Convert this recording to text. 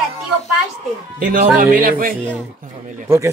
Tío Paste. Y no, familia, pues. Sí. Porque